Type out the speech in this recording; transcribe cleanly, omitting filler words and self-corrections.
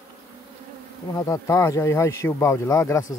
Como já tá tarde, aí já enchi o balde lá, graças